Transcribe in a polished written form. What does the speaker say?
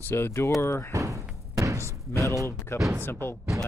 So the door, just metal, a couple of simple